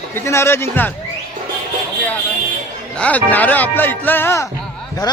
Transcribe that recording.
किती नारळ जिंकणार? हा, नारळ आपला इथला आहे हा. घरात.